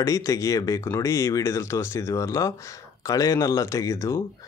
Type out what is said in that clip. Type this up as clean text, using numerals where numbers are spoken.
ತೆಗೆಯಬೇಕು. ನೋಡಿ, ಈ ವಿಡಿಯೋದಲ್ಲಿ ತೋರಿಸ್ತಿದ್ವಲ್ಲ, ಕಳೆಯನ್ನೆಲ್ಲ ತೆಗೆದು.